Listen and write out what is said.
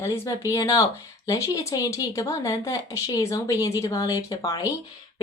Elizabeth ပြီးတဲ့နောက်လက်ရှိအချိန်အထိကမ္ဘာနန်းသက်အရှည်ဆုံးဘုရင်ကြီးတစ်ပါးလည်းဖြစ်ပါတယ်။